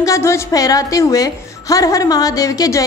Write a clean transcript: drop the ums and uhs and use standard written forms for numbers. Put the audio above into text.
ध्वज फहराते हुए हर हर महादेव के जय।